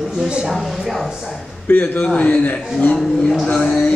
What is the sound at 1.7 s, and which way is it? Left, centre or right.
Speech, left.